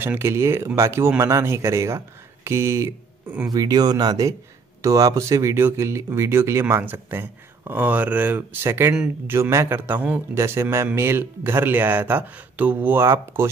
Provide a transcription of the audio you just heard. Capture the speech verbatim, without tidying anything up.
के लिए, बाकी वो मना नहीं करेगा कि वीडियो ना दे, तो आप उससे वीडियो के लिए वीडियो के लिए मांग सकते हैं। और सेकंड जो मैं करता हूँ, जैसे मैं मेल घर ले आया था तो वो आप कोशिश।